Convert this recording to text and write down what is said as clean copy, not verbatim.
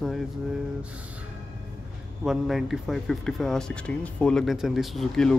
Size is 195 55 R16, 4 lug nuts and the Suzuki logo.